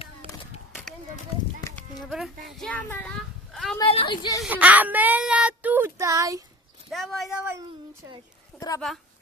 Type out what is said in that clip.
Dzień dobry. Dzień dobry. Gdzie Amela? Amela gdzie jest? Amela tutaj. Dawaj, dawaj, miniczek. Graba.